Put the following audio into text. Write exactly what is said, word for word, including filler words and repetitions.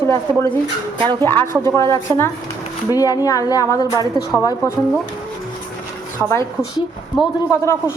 চলে আসতে বলেছি, কেন কি আর সহ্য করা যাচ্ছে না। বিরিয়ানি আনলে আমাদের বাড়িতে সবাই পছন্দ, সবাই খুশি। মৌ, তুমি কতটা খুশি?